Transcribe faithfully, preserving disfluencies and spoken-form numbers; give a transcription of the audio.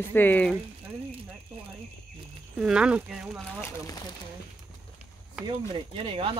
Este. Nano. Tiene una nada más, pero muchacho. Sí, hombre, tiene ganas.